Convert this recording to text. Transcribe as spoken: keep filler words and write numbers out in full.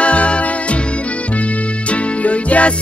Y hoy ya